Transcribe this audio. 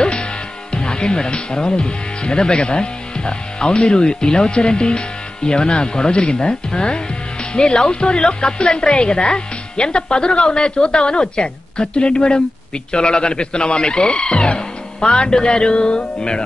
నాకేంటి మేడం, పర్వాలేదు, చిన్న దెబ్బే కదా. అవును, మీరు ఇలా వచ్చారేంటి? ఏమైనా గొడవ జరిగిందా? నీ లవ్ స్టోరీలో కత్తులు ఎంటర్ అయ్యాయి కదా, ఎంత పదునుగా ఉన్నాయో చూద్దామని వచ్చాను. కత్తులేంటి మేడం? పిచ్చోళ్ళలో కనిపిస్తున్నావా మీకు? పాండు గారు. మేడం.